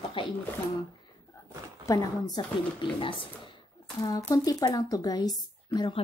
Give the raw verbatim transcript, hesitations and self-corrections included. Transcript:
Napakainit ng panahon sa Pilipinas. Uh, konti pa lang to guys. Meron kami